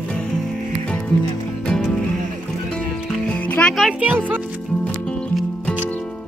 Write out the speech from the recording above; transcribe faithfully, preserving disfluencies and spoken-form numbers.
Can I go feel some?